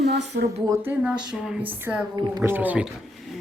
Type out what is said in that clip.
У нас роботи нашого місцевого Тут просто світло.